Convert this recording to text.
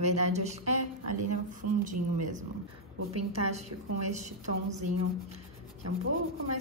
Na verdade, acho que é ali no fundinho mesmo. Vou pintar, acho que com este tonzinho, que é um pouco mais